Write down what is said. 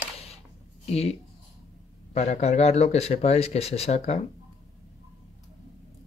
Y para cargarlo, que sepáis que se saca.